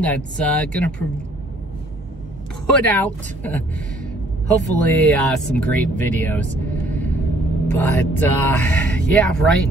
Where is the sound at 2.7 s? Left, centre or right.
Centre.